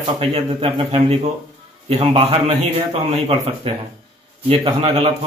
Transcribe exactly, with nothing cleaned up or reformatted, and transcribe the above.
सफाइया देते हैं अपने फैमिली को कि हम बाहर नहीं गए तो हम नहीं पढ़ सकते हैं। ये कहना गलत हो।